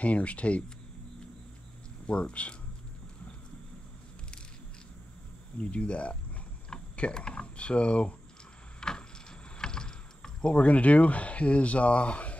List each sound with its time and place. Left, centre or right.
0.0 s speech: left
2.0 s speech: left
5.6 s speech: left
8.8 s a sound: left
9.6 s vehicle: left
10.5 s speech: left